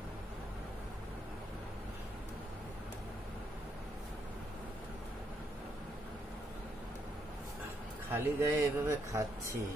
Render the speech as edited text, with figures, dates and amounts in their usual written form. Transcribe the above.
খালি গায়ে এভাবে খাচ্ছি।